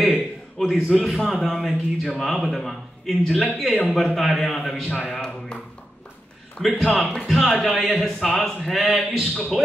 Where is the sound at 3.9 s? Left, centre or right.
Centre.